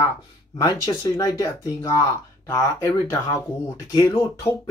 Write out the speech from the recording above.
Manchester United အသင်းကဒါ Erik ten Hag ကိုတကယ်လို့ထုတ်